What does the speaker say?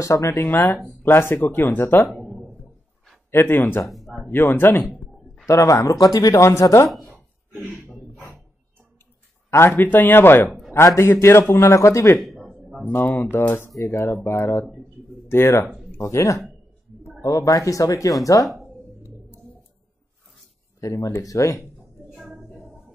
सबनेटिङमा class एको के हुन्छ त? यति हुन्छ, यो हुन्छ नि। तर अब हाम्रो कति बिट अन छ त? 8 बिट त यहाँ भयो। 8 देखि 13 पुग्नलाई कति बिट? 9 10 11 12 13 हो कि हैन? अब बाँकी सबै के हुन्छ? फेरि म लेख्छु है।